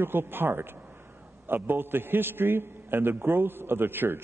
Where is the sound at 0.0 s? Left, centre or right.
Right.